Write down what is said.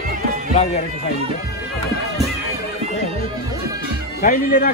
राख्दै रहेछ साइलीले। साइलीले।